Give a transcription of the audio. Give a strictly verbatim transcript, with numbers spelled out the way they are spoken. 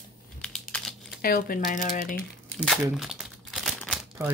I opened mine already. It's good.